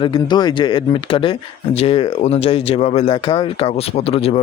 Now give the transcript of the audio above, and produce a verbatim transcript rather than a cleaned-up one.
কিন্তু এই যে অ্যাডমিট কার্ডে যে অনুযায়ী যেভাবে লেখা, কাগজপত্র যেভাবে।